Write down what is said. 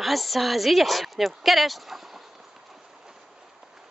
Az az, ügyes. Jó, keresd!